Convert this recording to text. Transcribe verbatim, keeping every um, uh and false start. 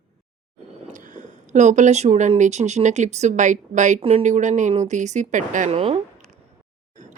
లోపల చూడండి, చిన్న చిన్న క్లిప్స్ బయట బయట నుండి కూడా నేను తీసి పెట్టాను.